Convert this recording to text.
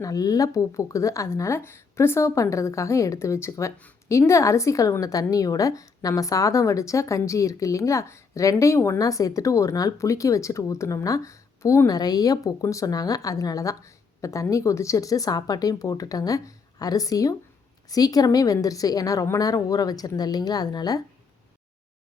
நல்லா பூ பூக்குது. அதனால் ப்ரிசர்வ் பண்ணுறதுக்காக எடுத்து வச்சுக்குவேன். இந்த அரிசி கழுவுன தண்ணியோட நம்ம சாதம் வடித்த கஞ்சி இருக்குது இல்லைங்களா, ரெண்டையும் ஒன்றா சேர்த்துட்டு ஒரு நாள் புளிக்க வச்சுட்டு ஊற்றுனோம்னா பூ நிறைய பூக்குன்னு சொன்னாங்க. அதனால தான் இப்போ தண்ணி கொதிச்சிருச்சு, சாப்பாட்டையும் போட்டுட்டேங்க. அரிசியும் சீக்கிரமே வெந்துருச்சு. ஏன்னா ரொம்ப நேரம் ஊற வச்சுருந்தேன் இல்லைங்களா, அதனால்.